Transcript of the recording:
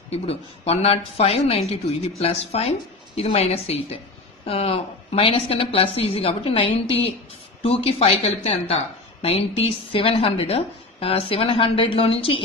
ఇప్పుడు 105 92, ఇది +5, ఇది -8. మైనస్ కంటే ప్లస్ ఈజీ కాబట్టి 92కి 5 కలిపితే ఎంత? 9700. 700లో నుంచి.